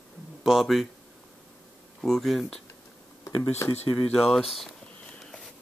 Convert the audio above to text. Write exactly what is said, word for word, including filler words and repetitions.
Bobby Wugent, N B C T V Dallas.